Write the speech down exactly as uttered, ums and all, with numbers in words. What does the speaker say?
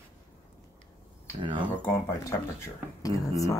You know? And we're going by temperature. Yeah, that's why.